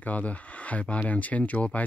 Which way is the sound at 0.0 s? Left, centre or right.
Left.